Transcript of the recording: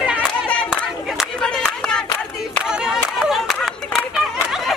ایہدے منگ دی وڈیائیاں کردی۔